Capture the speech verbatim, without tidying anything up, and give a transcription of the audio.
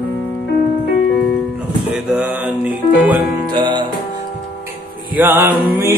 No se da ni cuenta que brillan mis